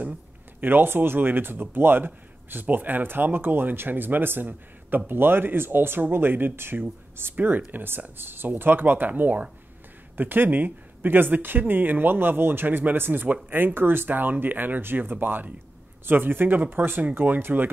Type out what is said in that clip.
It also is related to the blood, which is both anatomical and in Chinese medicine, the blood is also related to spirit in a sense. So we'll talk about that more. The kidney, because the kidney in one level in Chinese medicine is what anchors down the energy of the body. So if you think of a person going through like